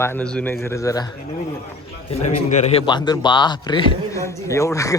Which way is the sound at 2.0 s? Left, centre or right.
Left.